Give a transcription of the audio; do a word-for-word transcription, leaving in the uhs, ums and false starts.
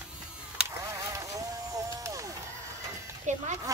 Too much.